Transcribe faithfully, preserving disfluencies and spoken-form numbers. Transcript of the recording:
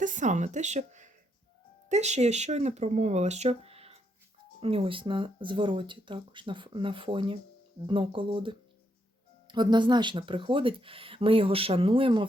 Те саме, те, що, те, що я щойно промовила, що і ось на звороті також, на, на фоні дно колоди. Однозначно приходить, ми його шануємо.